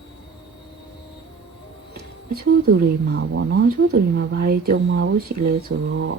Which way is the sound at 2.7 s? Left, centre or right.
Right.